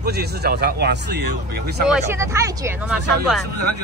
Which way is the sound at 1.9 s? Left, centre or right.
Centre.